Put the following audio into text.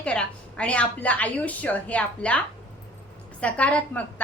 करा आणि आपलं आयुष्य हे आपल्या सकारात्मकता.